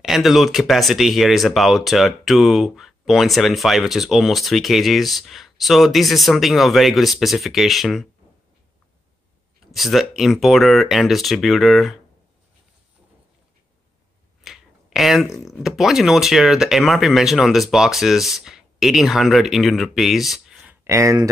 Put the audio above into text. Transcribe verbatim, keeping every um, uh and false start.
And the load capacity here is about uh, two point seven five, which is almost three kilograms. So this is something of very good specification. This is the importer and distributor. And the point to note here, the M R P mentioned on this box is eighteen hundred Indian rupees. And